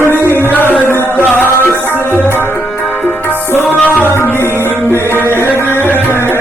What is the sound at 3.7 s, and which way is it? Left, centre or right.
Music, left.